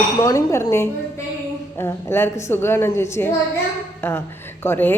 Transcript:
Good morning പറഞ്ഞേ. ആ, എല്ലാവർക്കും സുഖമാണോ ചേച്ചി? ആ, കുറേ.